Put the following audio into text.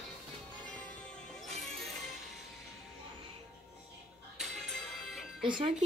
This might be.